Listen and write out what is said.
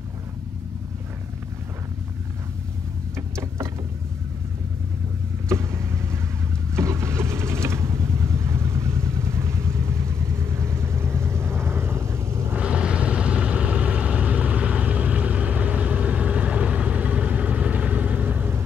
(no speech)